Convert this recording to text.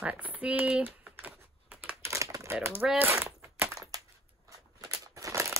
Let's see. Give it a rip.